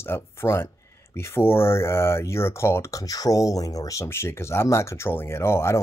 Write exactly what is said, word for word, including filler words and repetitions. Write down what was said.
Up front before uh, you're called controlling or some shit, because I'm not controlling at all. I don't.